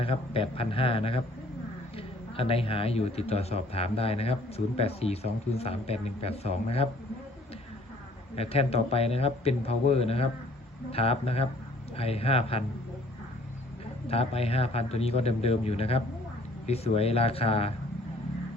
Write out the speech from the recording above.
นะครับ8,500นะครับ ท่านใดหาอยู่ติดต่อสอบถามได้นะครับ 0842038182 นะครับ แท่นต่อไปนะครับเป็น power นะครับ ทาร์ปนะครับ i 5000 ทาร์ป i 5000 ตัวนี้ก็เดิมๆอยู่นะครับ สวยๆราคา